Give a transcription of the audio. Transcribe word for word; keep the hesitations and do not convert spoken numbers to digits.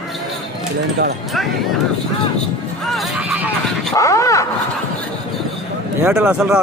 Line కాడ. ఆ! Airtel అసలు రా.